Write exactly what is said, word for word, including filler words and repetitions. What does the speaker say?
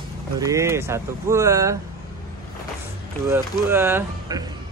Hore, satu buah, dua buah.